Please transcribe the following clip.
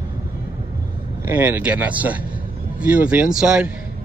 And again, that's a view of the inside.